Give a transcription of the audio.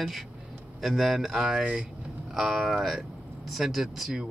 And then I sent it to